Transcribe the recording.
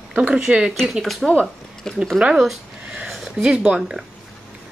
Там, короче, техника снова. Это мне понравилось. Здесь бампер.